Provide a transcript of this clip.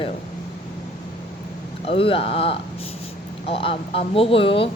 으아. 안 먹어요.